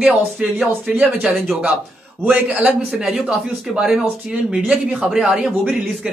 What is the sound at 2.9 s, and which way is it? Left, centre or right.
A man's voice, centre.